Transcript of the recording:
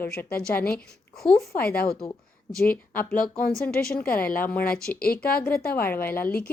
करू शकता, ज्याने खूप फायदा होतो, जे आपलं कॉन्सन्ट्रेशन करायला, मनाची एकाग्रता वाढवायला, लिखित.